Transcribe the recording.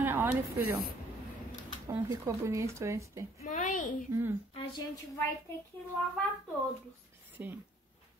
Olha, filho, como ficou bonito este. Mãe, a gente vai ter que lavar todos. Sim.